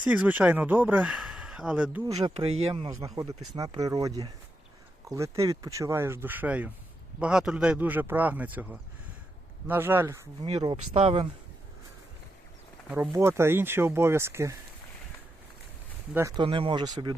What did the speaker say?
Всіх, звичайно, добре, але дуже приємно знаходитись на природі, коли ти відпочиваєш душею. Багато людей дуже прагне цього. На жаль, в міру обставин, робота, інші обов'язки. Дехто не може собі.